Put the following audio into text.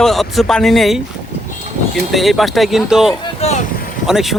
অথচ পানি নেই, কিন্তু এই পাশটায় কিন্তু অনেক।